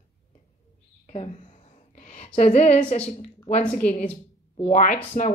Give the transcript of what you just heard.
Okay. So this, as you, once again, is white, Snow